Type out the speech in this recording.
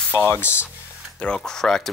Fogs, they're all cracked.